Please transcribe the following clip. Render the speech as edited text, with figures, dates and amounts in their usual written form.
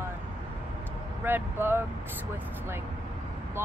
Red bugs with like.